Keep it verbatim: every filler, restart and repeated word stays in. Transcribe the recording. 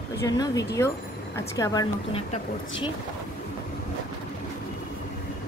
ওই জন্য ভিডিও আজকে আবার নতুন একটা করছি।